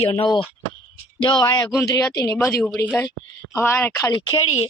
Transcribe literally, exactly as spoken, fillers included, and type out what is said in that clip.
નવો. જો અહીંયા ગુંદરી હતી ને બધી ઉપડી ગઈ. હવે આને ખાલી ખેડીએ.